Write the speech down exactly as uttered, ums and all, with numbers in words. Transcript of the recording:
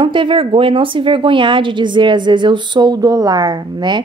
Não ter vergonha, não se envergonhar de dizer, às vezes, eu sou do lar, né?